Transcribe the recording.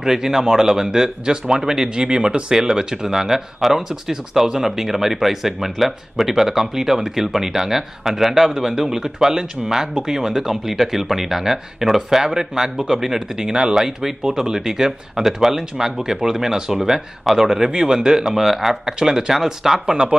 Retina மாடலை வந்து just 128 GB மட்டும் சேலில் வச்சுட்டு இருந்தாங்க, அரௌண்ட் 66,000 அப்படிங்கிற மாதிரி பிரைஸ் செக்மெண்ட்ல. பட் இப்போ அதை கம்ப்ளீட்டாக வந்து கில் பண்ணிட்டாங்க. அண்ட் ரெண்டாவது வந்து உங்களுக்கு 12 இன்ச் மேக் புக்கையும் வந்து கம்ப்ளீட்டாக கில் பண்ணிட்டாங்க. என்னோட favourite make book அப்படின்னு எடுத்துட்டீங்கன்னா லைட் வெயிட் போர்ட்டபிலிட்டிக்கு அந்த 12 inch make book எப்பொழுதுமே நான் சொல்லுவேன். அதோட ரிவ்யூ வந்து நம்ம ஆக்சுவலாக இந்த சேனல் ஸ்டார்ட் பண்ணப்போ.